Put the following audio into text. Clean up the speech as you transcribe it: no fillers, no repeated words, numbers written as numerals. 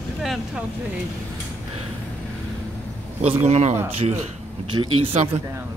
Sit down and talk to you. What's going on? Did you eat something?